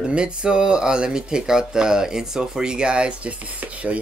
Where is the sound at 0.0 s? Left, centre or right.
Centre.